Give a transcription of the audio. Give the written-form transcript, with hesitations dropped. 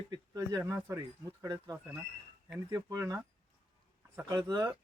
पित्त जे आहे ना, सॉरी, मूतखड्याचा त्रास आहे ना, यांनी ते फळ ना सकाळचं.